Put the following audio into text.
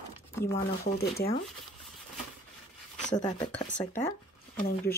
You want to hold it down so that the cut's like that, and then you're